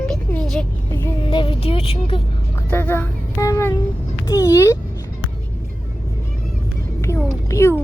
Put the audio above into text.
Bitmeyecek bir günde video çünkü o kadar da hemen değil. Piu piu.